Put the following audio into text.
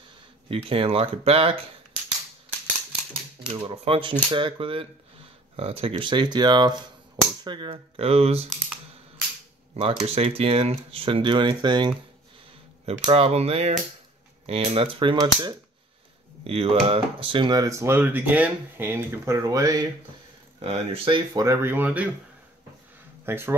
You can lock it back, do a little function check with it, take your safety off, pull the trigger, goes, lock your safety in, shouldn't do anything, no problem there. And that's pretty much it. You assume that it's loaded again, and you can put it away, and you're safe, whatever you want to do. Thanks for watching.